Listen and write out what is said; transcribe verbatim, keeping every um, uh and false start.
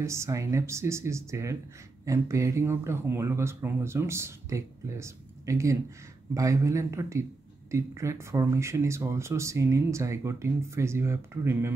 Synapsis is there and pairing of the homologous chromosomes take place. Again, bivalent or tetrad formation is also seen in zygotene phase. You have to remember.